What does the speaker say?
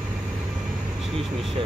Szliśmy się.